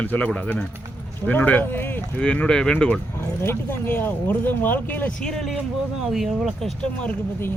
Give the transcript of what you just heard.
சொல்லக்கூடாதுன்னு இது என்னுடைய வேண்டுகோள். அது ரைட்டு தாங்கய்யா. ஒருத்தன் வாழ்க்கையில் சீரழியும் போதும் அது எவ்வளோ கஷ்டமாக இருக்குது பார்த்தீங்களா?